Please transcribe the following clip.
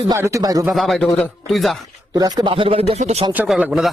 বাইরে, তুই বাইরে, যা বাইরে, তুই যা। তোর আজকে বাপের বাড়ি দিয়ে আসবো, তোর সংসার করা লাগবে না, যা।